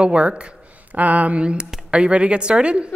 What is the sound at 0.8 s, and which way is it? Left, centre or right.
Speech, right.